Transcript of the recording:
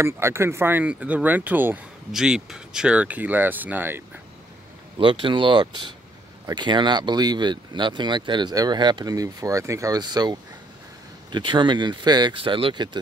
I couldn't find the rental Jeep Cherokee last night. Looked and looked. I cannot believe it. Nothing like that has ever happened to me before. I think I was so determined and fixed. I look at the